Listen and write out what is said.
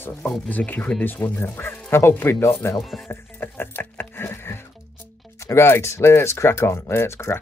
I hope there's a queue in this one now. I'm hoping not now. Right, let's crack on. Let's crack.